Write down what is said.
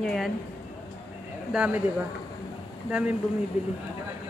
Nyo yan? Dami, di ba? Daming bumibili.